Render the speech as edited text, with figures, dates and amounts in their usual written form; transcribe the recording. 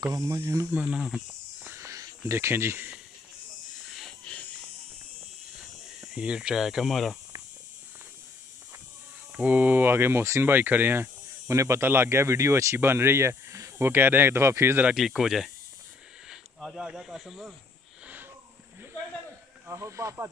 बना। देखें जी, ये ट्रैक है हमारा। वो आगे मोहसिन भाई खड़े हैं, उन्हें पता लग गया वीडियो अच्छी बन रही है, वो कह रहे हैं एक दफ़ा फिर ज़रा क्लिक हो जाए। आजा आजा कासम।